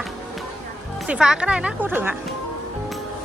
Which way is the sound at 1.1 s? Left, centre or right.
Centre.